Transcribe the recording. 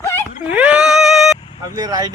आपली रायडिंग.